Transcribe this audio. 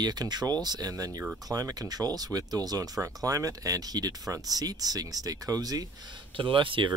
Controls and then your climate controls with dual zone front climate and heated front seats so you can stay cozy. To the left you have